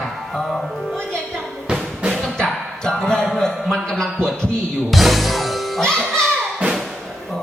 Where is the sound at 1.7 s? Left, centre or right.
Centre.